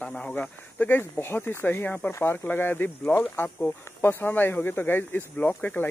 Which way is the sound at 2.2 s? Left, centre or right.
Left.